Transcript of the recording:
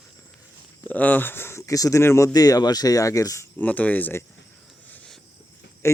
কিছুদিনের মধ্যেই আবার সেই আগের মতো হয়ে যায়। এই।